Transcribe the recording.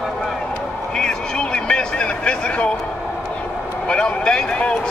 He is truly missed in the physical, but I'm thankful.